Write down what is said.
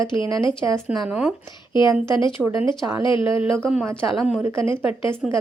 Clean అనేది చేస్తున్నాను. ఇదంతానే చూడండి, చాలా ఎల్లోగా చాలా మురికి అనేది పెట్టేస్తుంది.